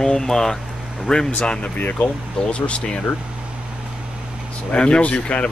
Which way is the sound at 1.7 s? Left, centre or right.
Left.